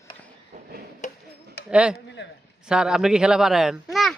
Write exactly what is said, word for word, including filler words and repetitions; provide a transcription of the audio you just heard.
এ sir, আপনি কি খেলা পারেন? না।